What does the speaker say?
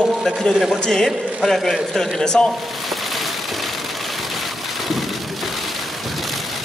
네, 그녀들의 멋진 활약을 부탁드리면서.